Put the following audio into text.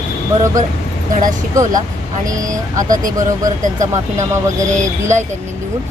बरोबर धडा शिकवला आणि आता ते बरोबर त्यांचा माफीनामा वगैरे दिला आहे त्यांनी लिहून.